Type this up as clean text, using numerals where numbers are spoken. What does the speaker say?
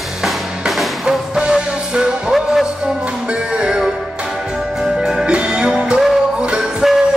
Encostei o seu rosto no meu e um novo desejo.